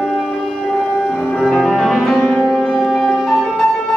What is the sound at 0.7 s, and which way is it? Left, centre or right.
Music, centre.